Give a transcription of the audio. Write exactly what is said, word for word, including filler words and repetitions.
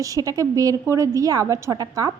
সেটাকে বের করে দিয়ে আবার ছটা কাপ।